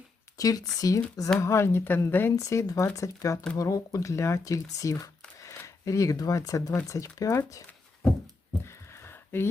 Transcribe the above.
Тільці. Загальні тенденції 25-го року для тільців. Рік 2025.